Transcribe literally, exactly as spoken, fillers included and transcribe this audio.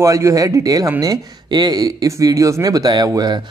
जो है डिटेल हमने ये इस वीडियोस में बताया हुआ है।